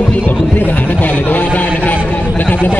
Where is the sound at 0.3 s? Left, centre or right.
Left.